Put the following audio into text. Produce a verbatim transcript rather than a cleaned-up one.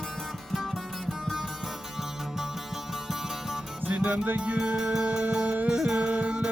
Sinemde gül.